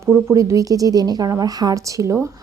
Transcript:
পুরোপুরি 2 কেজি দিইনি, কারণ আমার হাড় ছিল।